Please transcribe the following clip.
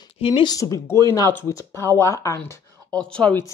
He needs to be going out with power and authority.